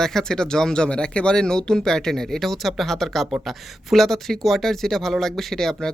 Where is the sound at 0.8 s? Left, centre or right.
Left.